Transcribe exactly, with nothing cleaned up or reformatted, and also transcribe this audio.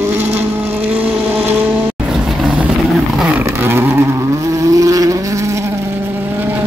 (no speech)